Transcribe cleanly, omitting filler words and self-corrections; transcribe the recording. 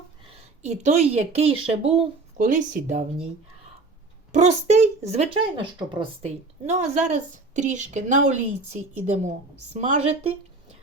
І той, який ще був колись і давній. Простий, звичайно, що простий. Ну, а зараз трішки на олійці ідемо смажити.